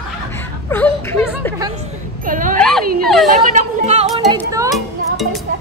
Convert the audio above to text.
Prankster. Kalain ninyo. Wala pa na akong kaon dito.